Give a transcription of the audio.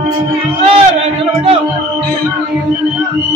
चलो।